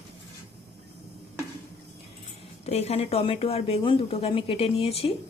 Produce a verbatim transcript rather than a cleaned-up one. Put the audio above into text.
তো এখানে টমেটো আর বেগুন দুটোকে আমি কেটে নিয়েছি।